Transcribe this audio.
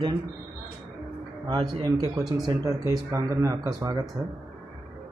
आज MK coaching centre के इस प्रांगण में आपका स्वागत है।